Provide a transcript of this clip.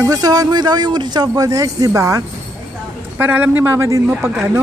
Gustuhan mo daw yung soft-boiled eggs, di ba? Para alam ni Mama din mo pag ano.